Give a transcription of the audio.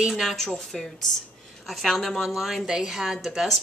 Natural Foods. I found them online. They had the best